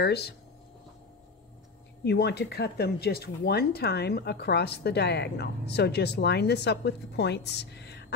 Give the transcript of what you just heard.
You want to cut them just one time across the diagonal. So just line this up with the points.